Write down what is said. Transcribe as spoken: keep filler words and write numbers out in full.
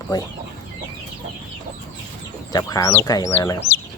โอ้ย จับขาน้องไก่มานะครับ